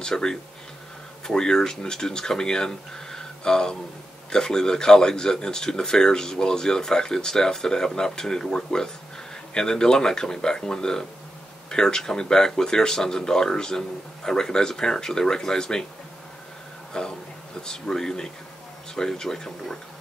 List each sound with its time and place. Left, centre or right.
0.1 s speech: centre
17.0 s speech: left